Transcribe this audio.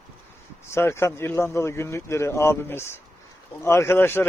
Serkan İrlandalı günlükleri abimiz. Arkadaşlar.